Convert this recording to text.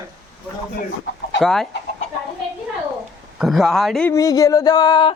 काय गाडी मी गेलो तेव्हा.